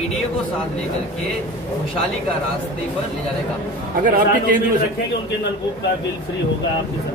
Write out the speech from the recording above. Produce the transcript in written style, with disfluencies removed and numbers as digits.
ADA को साथ लेकर के खुशहाली का रास्ते पर ले जाने का। अगर आपके केंद्र में रखेंगे उनके नलकूप का बिल फ्री होगा आपकी।